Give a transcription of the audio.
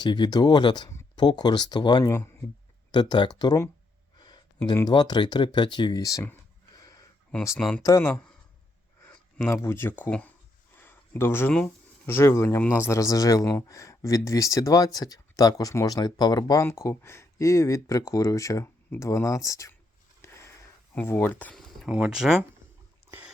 Відеоогляд по користуванню детектором 1, 2, 3, 3, 5 і 8. У нас на антена на будь-яку довжину. Живлення в нас зараз заживлено від 220, також можна від павербанку і від прикурювача 12 вольт. Отже,